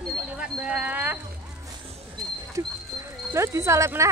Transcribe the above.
Liwat, Mbah. Lho, disalip meneh.